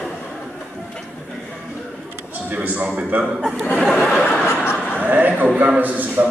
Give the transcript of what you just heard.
Co ti vyslal pytel? Ne, koukám, jestli se tam